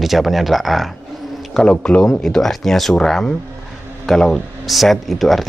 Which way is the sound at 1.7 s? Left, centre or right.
Centre.